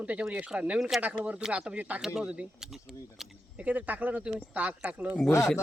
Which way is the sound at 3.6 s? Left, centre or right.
Right.